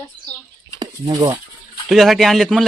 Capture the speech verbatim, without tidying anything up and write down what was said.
नको, तुझ्यासाठी आणलेत म्हणलं.